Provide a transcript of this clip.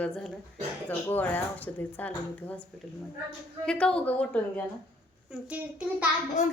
झालं त्याचा गोळ्या औषधे चालू होते हॉस्पिटलमध्ये. हे का उगं उठून गेला? ते.